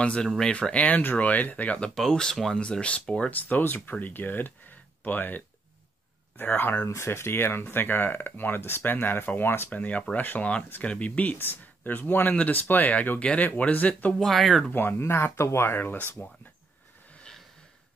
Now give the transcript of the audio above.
Ones that are made for Android, they got the Bose ones that are sports. Those are pretty good, but they're 150. I don't think I wanted to spend that. If I want to spend the upper echelon, it's going to be Beats. There's one in the display. I go get it. What is it? The wired one, not the wireless one.